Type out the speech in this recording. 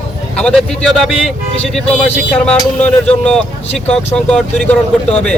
আমাদের তৃতীয় দাবি, কৃষি ডিপ্লোমা শিক্ষার মান উন্নয়নের জন্য শিক্ষক সংকট দূরীকরণ করতে হবে।